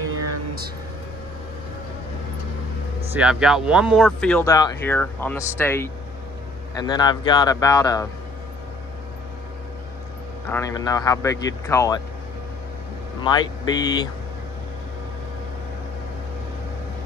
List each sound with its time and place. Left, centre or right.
3.1 s speech: centre
10.5 s speech: centre
13.2 s speech: centre